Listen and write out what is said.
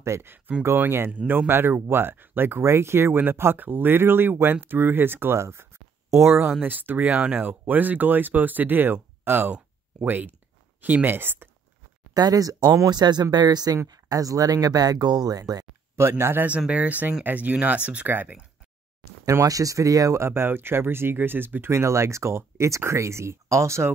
It from going in, no matter what. Like right here when the puck literally went through his glove. Or on this 3-on-0. What is a goalie supposed to do? Oh, wait. He missed. That is almost as embarrassing as letting a bad goal in. But not as embarrassing as you not subscribing. And watch this video about Trevor Zegras' between the legs goal. It's crazy. Also,